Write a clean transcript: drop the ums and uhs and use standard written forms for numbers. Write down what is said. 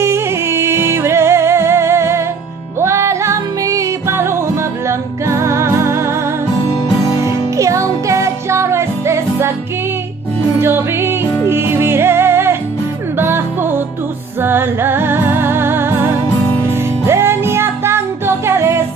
Libre, vuela mi paloma blanca, que aunque ya no estés aquí, yo viviré bajo tus alas. Tenía tanto que